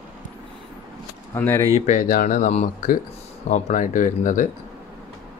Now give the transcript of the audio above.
അന്നേരം ഈ പേജാണ് നമുക്ക് ഓപ്പണായിട്ട് വരുന്നത്.